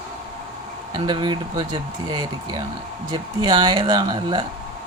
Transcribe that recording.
എന്റെ വീടിപ്പോൾ ജപ്തിയായിരിക്കുകയാണ്. ജപ്തി ആയതാണല്ല.